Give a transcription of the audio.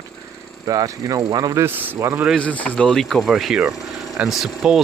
But you know, one of the reasons is the leak over here, and